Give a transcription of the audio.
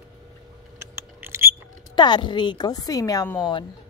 Está rico, sí, mi amor.